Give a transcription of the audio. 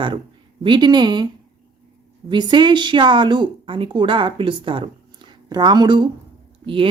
వీటినే విశేష్యాలు అని కూడా పిలుస్తారు. రాముడు,